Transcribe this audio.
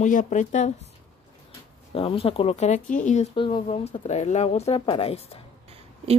Muy apretadas. La vamos a colocar aquí y después vamos a traer la otra para esta. Y